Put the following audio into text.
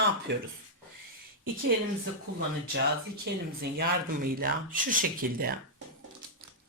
Yapıyoruz? İki elimizi kullanacağız. İki elimizin yardımıyla şu şekilde.